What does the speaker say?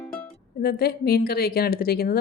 ഇന്നത്തെ മീൻ കറി വയ്ക്കാൻ എടുത്തിരിക്കുന്നത്.